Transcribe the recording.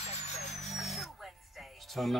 Until Wednesday. It's time.